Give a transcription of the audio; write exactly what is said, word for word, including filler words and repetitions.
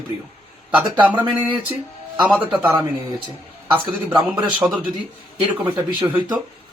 প্রিয়। তাদেরটা আমরা মেনে নিয়েছি, আমাদেরটা তারা মেনে নিয়েছে। আজকে যদি ব্রাহ্মণবাড়িয়া সদর যদি এরকম একটা বিষয় হইতো।